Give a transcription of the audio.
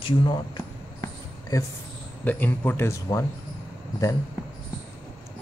Q naught, if the input is 1, then